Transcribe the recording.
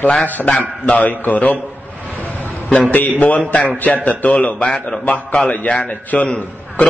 ថ្លាស្ដាប់ដោយគោរព និងទី4 តាំងចិត្តទទួលឱវាទរបស់កល្យាណជន។